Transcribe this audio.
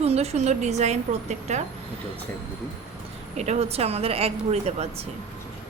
সুন্দর সুন্দর ডিজাইন প্রত্যেকটা। এটা হচ্ছে এক ভরি। এটা হচ্ছে আমাদের এক ভরিতে পাচ্ছি।